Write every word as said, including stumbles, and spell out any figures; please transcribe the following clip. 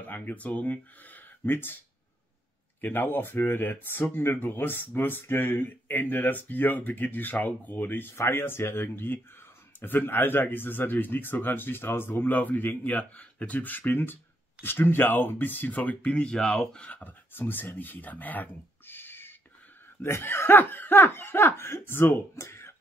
Angezogen mit genau auf Höhe der zuckenden Brustmuskeln Ende das Bier und beginnt die Schaumkrone. Ich feiere es ja irgendwie. Für den Alltag ist es natürlich nichts, so kann ich nicht draußen rumlaufen. Die denken ja, der Typ spinnt. Stimmt ja auch, ein bisschen verrückt bin ich ja auch. Aber es muss ja nicht jeder merken. So.